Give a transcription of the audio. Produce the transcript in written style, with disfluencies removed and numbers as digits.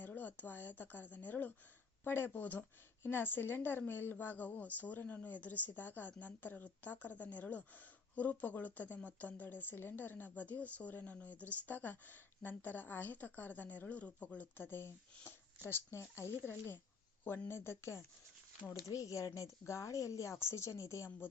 ನೆರಳು ಅಥವಾ ಆಯತಾಕಾರದ ನೆರಳು ಪಡೆಯಬಹುದು. ಇನ್ನು ಸಿಲಿಂಡರ್ ಮೇಲ್ಭಾಗವು ಸೂರ್ಯನನ್ನು ಎದುರಿಸಿದಾಗ ನಂತರ ವೃತ್ತಾಕಾರದ ನೆರಳು ರೂಪುಗೊಳ್ಳುತ್ತದೆ. ಮತ್ತೊಂದೆಡೆ ಸಿಲಿಂಡರಿನ ಬದಿಯು ಸೂರ್ಯನನ್ನು ಎದುರಿಸಿದಾಗ ನಂತರ ಆಯತಾಕಾರದ ನೆರಳು ರೂಪುಗೊಳ್ಳುತ್ತದೆ. ಪ್ರಶ್ನೆ 5ರಲ್ಲಿ ಒಂದನೇದಕ್ಕೆ ನೋಡಿದ್ವಿ, ಈಗ ಎರಡನೇದು, ಗಾಳಿಯಲ್ಲಿ ಆಕ್ಸಿಜನ್ ಇದೆ ಎಂಬುದು.